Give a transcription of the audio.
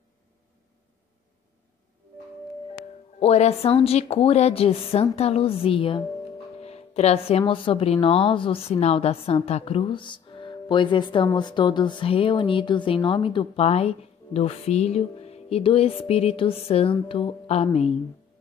Oração de cura de Santa Luzia. Tracemos sobre nós o sinal da Santa Cruz, pois estamos todos reunidos em nome do Pai, do Filho e do Espírito Santo. Amém.